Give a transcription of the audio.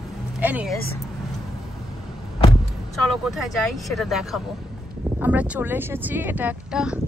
Anyways, চলো কোথায় যাই সেটা দেখাবো। আমরা চলে এসেছি, এটা একটা